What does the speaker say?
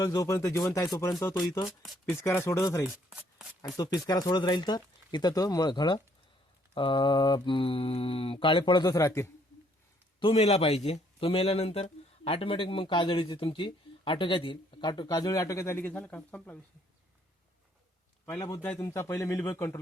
जोपर्यंत जिवंत आहे तोपर्यंत तो इथं पिचकारा सोडतच राहील आणि तो पिचकारा सोडत राहील तर इथं तो घळं काळे पडतच राहतील. तो मेला पाहिजे. तो मेल्यानंतर ऑटोमॅटिक मग काजळीची तुमची आटोक्यात येईल. काजळी आटोक्यात आली की झालं काम, संपला विषय. पहिला मुद्दा आहे तुमचा, पहिले मिलीबग कंट्रोल.